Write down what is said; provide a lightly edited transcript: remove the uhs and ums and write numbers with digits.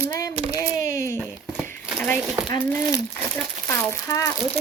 เล่มเย่ อะไรอีกอันหนึ่งกระเป๋าผ้าโอ้ย